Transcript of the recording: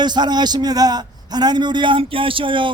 사랑하십니다. 하나님이 우리와 함께 하셔요.